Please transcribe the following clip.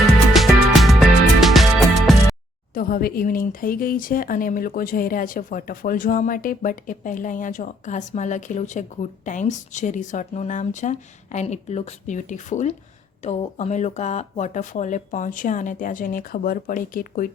તો હવે ઇવનિંગ થઈ ગઈ છે અને અમે લોકો જઈ રહ્યા છે વોટરફોલ જોવા માટે. બટ એ પહેલાં અહીંયા જો ઘાસમાં લખેલું છે ગુડ ટાઈમ્સ, જે રિસોર્ટનું નામ છે, and it looks beautiful. તો અમે લોકો આ વોટરફોલે પહોંચ્યા અને ત્યાં જઈને ખબર પડી કે કોઈ